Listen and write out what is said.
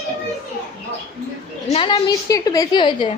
না না, মিষ্টি একটু বেশি হয়েছে।